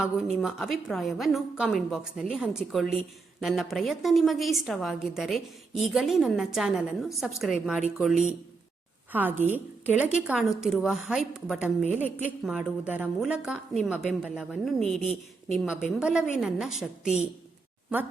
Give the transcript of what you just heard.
ಹಾಗೂ ನಿಮ್ಮ ಅಭಿಪ್ರಾಯವನ್ನು ಕಾಮೆಂಟ್ ಬಾಕ್ಸ್ನಲ್ಲಿ ಹಂಚಿಕೊಳ್ಳಿ. ನನ್ನ ಪ್ರಯತ್ನ ನಿಮಗೆ ಇಷ್ಟವಾಗಿದ್ದರೆ ಈಗಲೇ ನನ್ನ ಚಾನಲನ್ನು ಸಬ್ಸ್ಕ್ರೈಬ್ ಮಾಡಿಕೊಳ್ಳಿ. ಹಾಗೆಯೇ ಕೆಳಗೆ ಕಾಣುತ್ತಿರುವ ಹೈಪ್ ಬಟನ್ ಮೇಲೆ ಕ್ಲಿಕ್ ಮಾಡುವುದರ ಮೂಲಕ ನಿಮ್ಮ ಬೆಂಬಲವನ್ನು ನೀಡಿ. ನಿಮ್ಮ ಬೆಂಬಲವೇ ನನ್ನ ಶಕ್ತಿ.